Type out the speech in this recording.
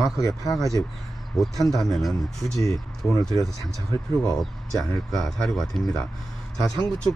정확하게 파악하지 못한다면은 굳이 돈을 들여서 장착할 필요가 없지 않을까 사료가 됩니다. 자, 상부측.